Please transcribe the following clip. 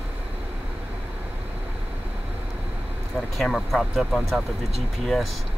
Got a camera propped up on top of the GPS.